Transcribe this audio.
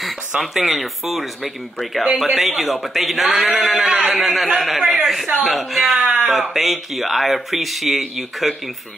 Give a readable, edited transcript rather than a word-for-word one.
Something in your food is making me break out. But thank you though. But thank you. No, no, no, no, no, no, no, no, no, no, no. For yourself now. But thank you. I appreciate you cooking for me.